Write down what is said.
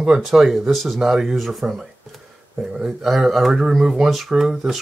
I'm going to tell you, this is not a user-friendly. Anyway, I already removed one screw. This